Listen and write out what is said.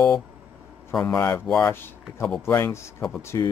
From what I've watched, a couple blanks, a couple twos.